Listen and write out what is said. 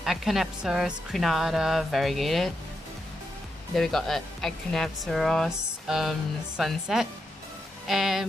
Echinopsis crenata variegated. Then we got an Echinopsis sunset. And